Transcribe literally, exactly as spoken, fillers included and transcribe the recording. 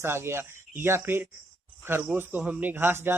आ गया, या फिर खरगोश को हमने घास डाल।